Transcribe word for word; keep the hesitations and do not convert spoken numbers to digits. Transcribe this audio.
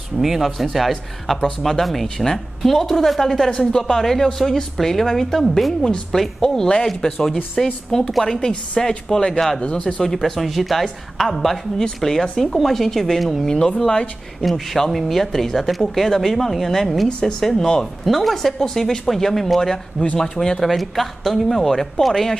mil e novecentos reais aproximadamente, né? Um outro detalhe interessante do aparelho é o seu display. Ele vai vir também com um display O L E D, pessoal, de seis ponto quarenta e sete polegadas, um sensor de pressões digitais abaixo do display, assim como a gente vê no Mi nove Lite e no Xiaomi Mi A três, até porque é da mesma linha, né? Mi C C nove. Não vai ser possível expandir a memória do smartphone através de cartão de memória, porém a